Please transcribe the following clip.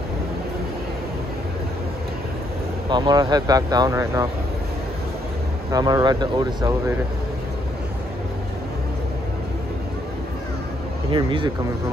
I'm gonna head back down right now. I'm gonna ride the Otis elevator. You can hear music coming from